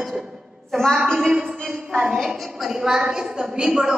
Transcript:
समाप्ति में उसने लिखा है कि परिवार के सभी बड़ों।